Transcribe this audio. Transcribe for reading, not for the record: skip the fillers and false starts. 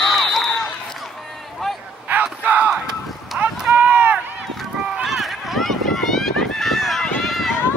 Outside! Outside!